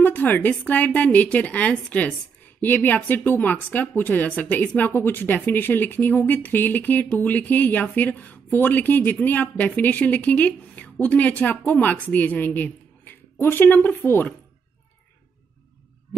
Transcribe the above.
Number third, describe the nature and stress. ये भी आपसे 2 मार्क्स का पूछा जा सकता है। इसमें आपको कुछ डेफिनेशन लिखनी होगी, 3 लिखें, 2 लिखें या फिर 4 लिखें, जितनी आप डेफिनेशन लिखेंगे उतने अच्छे आपको मार्क्स दिए जाएंगे। Question number 4,